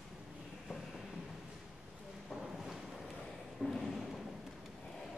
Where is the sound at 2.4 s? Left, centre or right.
Centre.